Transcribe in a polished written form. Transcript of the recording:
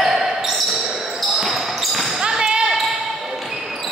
8秒。